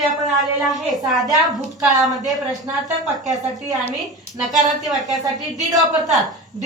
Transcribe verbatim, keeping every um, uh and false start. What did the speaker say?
आपण आलेला आहे. साध्या भूतकाळामध्ये प्रश्नार्थक वाक्यासाठी आणि नकारार्थी वाक्यासाठी डीड वापरतात.